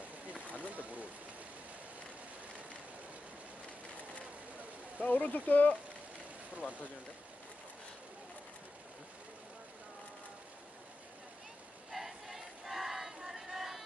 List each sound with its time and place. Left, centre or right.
0.6 s a sound: right
5.0 s speech: left
6.5 s speech: right
11.9 s crowd: centre